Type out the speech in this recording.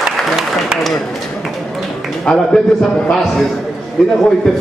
Αλλά τέτοιες αποφάσεις είναι γοητευτικές.